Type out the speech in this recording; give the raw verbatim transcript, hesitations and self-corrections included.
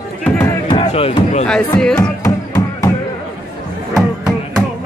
I see it.